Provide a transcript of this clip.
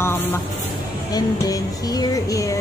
And then here is